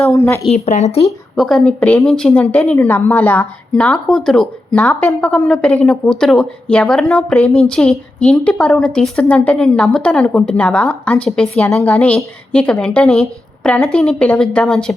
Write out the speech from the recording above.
ఉన్న ఈ ప్రణతి ఒకరిని ప్రేమించిందంటే నేను నమ్మాలా? నా కూతురు, నా పెంపకంలో పెరిగిన కూతురు ఎవరినో ప్రేమించి ఇంటి పరువును తీస్తుందంటే నేను నమ్ముతాను అనుకుంటున్నావా అని చెప్పేసి అనగానే ఇక వెంటనే ప్రణతిని పిలవిద్దామని చెప్పి.